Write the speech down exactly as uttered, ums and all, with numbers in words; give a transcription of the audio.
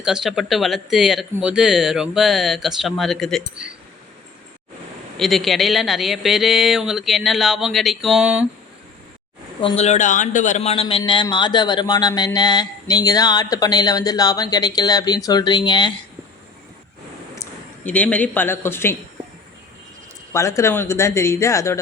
கஷ்டப்பட்டு வளர்த்து இறக்கும்போது ரொம்ப கஷ்டமாக இருக்குது. இதுக்கு இடையில நிறைய பேர் உங்களுக்கு என்ன லாபம் கிடைக்கும், உங்களோட ஆண்டு வருமானம் என்ன, மாத வருமானம் என்ன, நீங்கள் தான் ஆட்டு பண்ணையில் வந்து லாபம் கிடைக்கல அப்படின்னு சொல்கிறீங்க. இதேமாரி பல கொஸ்டின் வளர்க்குறவங்களுக்கு தான் தெரியுது அதோட.